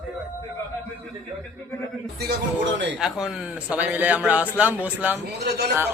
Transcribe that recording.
এখন সবাই মিলে আমরা আসলাম, বসলাম।